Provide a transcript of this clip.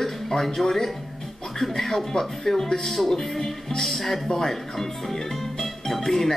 I enjoyed it. I couldn't help but feel this sort of sad vibe coming from you. You know, being that.